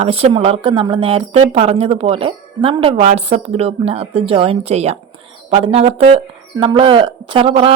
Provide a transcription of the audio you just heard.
ആവശ്യമുള്ളവർക്ക് നമ്മൾ നേരത്തെ പറഞ്ഞതുപോലെ നമ്മുടെ വാട്സപ്പ് ഗ്രൂപ്പിനകത്ത് ജോയിൻ ചെയ്യാം. അപ്പം അതിനകത്ത് നമ്മൾ ചറപറ.